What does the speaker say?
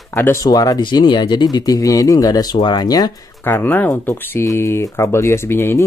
ada suara di sini ya. Jadi di TV-nya ini nggak ada suaranya karena untuk si kabel USB-nya ini